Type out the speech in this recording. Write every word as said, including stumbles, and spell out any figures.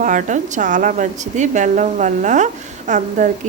వాడటం చాలా మంచిది. బెల్లం వల్ల అందరికీ.